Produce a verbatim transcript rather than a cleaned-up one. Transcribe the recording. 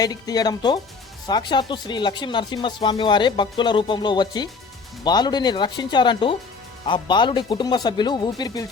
బయటికి తీయడంతో సాక్షాత్తు శ్రీ లక్ష్మీ నరసింహస్వామి వారే భక్తుల రూపంలో వచ్చి బాలుడిని రక్షించారంటూ ఆ బాలుడి కుటుంబ సభ్యులు ఊపిరి పీల్చు.